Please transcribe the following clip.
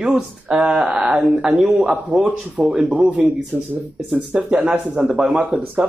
Used a new approach for improving sensitivity analysis and the biomarker discovery.